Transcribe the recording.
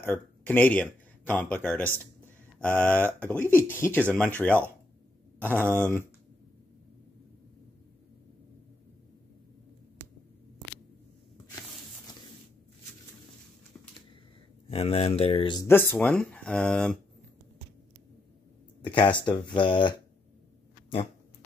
Or Canadian comic book artist. I believe he teaches in Montreal. And then there's this one, the cast of,